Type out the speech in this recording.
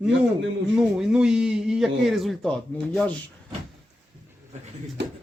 Я тут не мовчу. Ну і який О. результат? Ну я ж.